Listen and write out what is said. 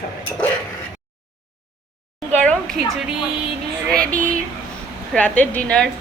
গরম খিচুড়ি নিয়ে রেডি রাতের ডিনার।